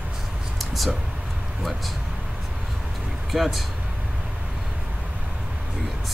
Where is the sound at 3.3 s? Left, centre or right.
Centre.